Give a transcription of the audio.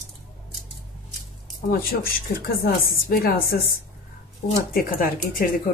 Ama çok şükür kazasız belasız bu vakte kadar getirdik.